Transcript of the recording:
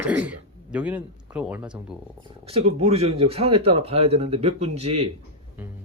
자체가. 여기는 그럼 얼마 정도? 글쎄 그 모르죠. 이제 상황에 따라 봐야 되는데 몇 군지.